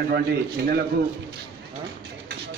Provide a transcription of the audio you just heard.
ఇళ్లకు.